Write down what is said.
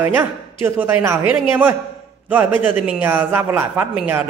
Nhá, chưa thua tay nào hết anh em ơi. Rồi bây giờ thì mình ra vào lại phát mình.